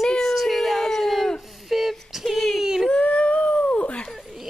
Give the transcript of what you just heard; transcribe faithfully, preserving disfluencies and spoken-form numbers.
It's two thousand fifteen. Woo!